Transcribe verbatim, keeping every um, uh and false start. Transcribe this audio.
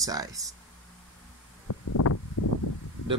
Size. The